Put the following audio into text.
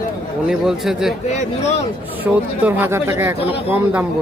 উনি বলছে যে 70,000 টাকা এখনো কম দাম।